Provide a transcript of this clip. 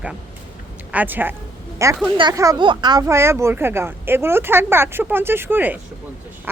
আচ্ছা, এখন দেখাবো আভায়া বোরখা গাউন। এগুলো থাকবে 850 করে। 850।